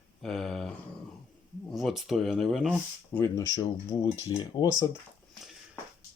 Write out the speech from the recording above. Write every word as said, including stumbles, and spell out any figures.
Е, от стояне вино. Видно, що в бутлі осад.